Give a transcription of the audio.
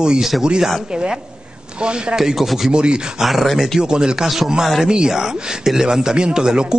Y seguridad. Keiko Fujimori arremetió con el caso Madre Mía, el levantamiento de